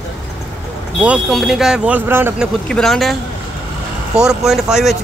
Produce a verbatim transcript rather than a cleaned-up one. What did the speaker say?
Wolff company का है, Wolff brand अपने खुद की ब्रांड है। Four point five H.